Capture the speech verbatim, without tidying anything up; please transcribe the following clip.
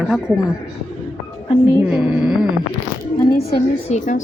ผ้าคลุม อันนี้เป็น อืม อันนี้เซนนี่สี่เก้า